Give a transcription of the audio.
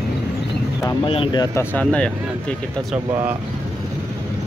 Sama yang di atas sana ya, nanti kita coba.